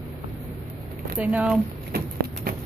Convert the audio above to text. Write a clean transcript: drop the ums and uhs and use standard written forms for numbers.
Say no.